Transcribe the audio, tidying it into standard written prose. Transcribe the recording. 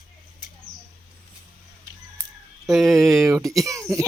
ഏ, ഓടി.